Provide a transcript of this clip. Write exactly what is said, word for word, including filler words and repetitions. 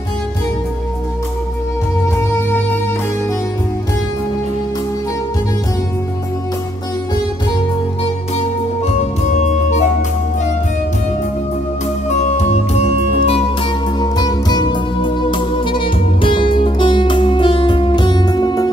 (no speech)